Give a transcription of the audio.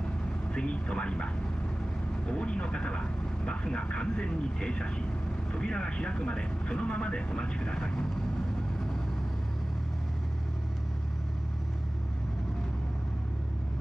次止まります。お降りの方はバスが完全に停車し、扉が開くまでそのままでお待ちください。